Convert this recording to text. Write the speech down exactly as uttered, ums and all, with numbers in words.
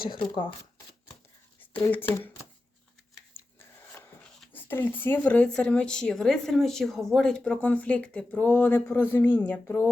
Руках. Стрільці. У стрільців рицар мечів. Рицар мечів говорить про конфлікти, про непорозуміння, про